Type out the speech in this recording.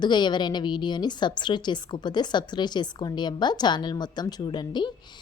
ముందుగా ఎవరైనా వీడియోని సబ్స్క్రైబ్ చేసుకోకపోతే సబ్స్క్రైబ్ చేసుకోండి అబ్బా, ఛానల్ మొత్తం చూడండి.